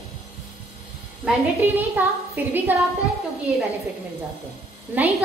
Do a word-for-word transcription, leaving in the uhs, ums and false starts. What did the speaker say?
Mandatory नहीं था, फिर भी कराते हैं क्योंकि ये बेनिफिट मिल जाते हैं। नहीं।